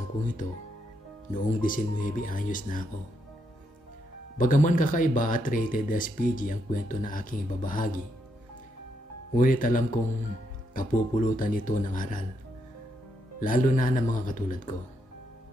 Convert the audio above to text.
Kong ito noong 19 anyos na ako. Bagaman kakaiba at rated SPG ang kwento na aking ibabahagi, ngunit alam kong kapupulutan ito ng aral, lalo na ng mga katulad ko.